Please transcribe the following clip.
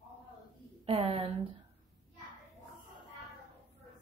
And